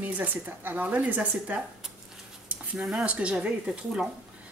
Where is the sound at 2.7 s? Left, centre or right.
Centre.